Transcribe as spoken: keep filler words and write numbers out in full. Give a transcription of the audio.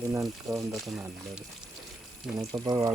നനക്കുക ഇതൊക്കെ നല്ലത്. ഇതിനൊക്കെ ഇപ്പോൾ.